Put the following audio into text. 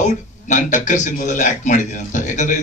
ನಾನು ಟಕ್ಕರ್ ಸಿನಿಮಾದಲ್ಲಿ ಆಕ್ಟ್ ಮಾಡಿದ್ದೀನಿ ಅಂತ. ಯಾಕಂದ್ರೆ.